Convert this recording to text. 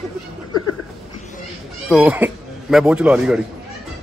तो मैं बहुत चला ली गाड़ी।